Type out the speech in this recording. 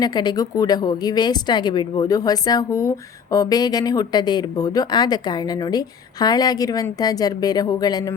ಕಡೆಗೂ ಕೂಡ ಹೋಗಿ ವೇಸ್ಟ್ ಆಗಿ ಬಿಡ್ಬೋದು, ಹೊಸ ಹೂ ಬೇಗನೆ ಹುಟ್ಟದೇ ಇರಬಹುದು. ಆದ ಕಾರಣ ನೋಡಿ, ಹಾಳಾಗಿರುವಂಥ ಜರ್ಬೇರ ಹೂಗಳನ್ನು.